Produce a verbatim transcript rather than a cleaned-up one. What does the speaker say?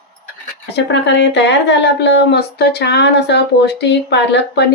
अशा प्रकारे तयार झालं आपलं मस्त छान असं पौष्टिक पालक पनीर.